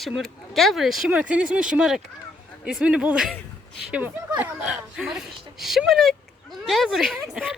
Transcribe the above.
Şımarık. Gel buraya Şımarık. Senin ismin Şımarık. İsmini bul. Şımarık. Şımarık işte. Şımarık. Gel buraya.